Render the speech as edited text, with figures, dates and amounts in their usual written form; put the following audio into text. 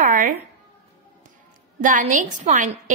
The next one.